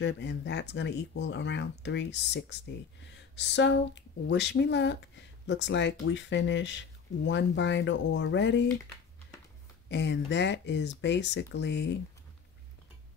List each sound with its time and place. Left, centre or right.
0.0 s speech: left
9.8 s speech: left